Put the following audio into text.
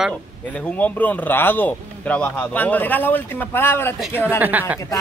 Él es un hombre honrado, trabajador. Cuando digas la última palabra te quiero dar el marquetazo.